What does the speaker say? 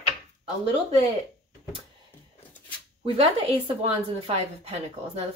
a little bit, we've got the Ace of Wands and the Five of Pentacles. Now, the